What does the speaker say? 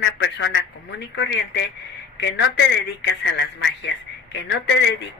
Una persona común y corriente que no te dedicas a las magias, que no te dedicas.